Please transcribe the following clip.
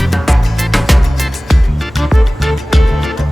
(no speech)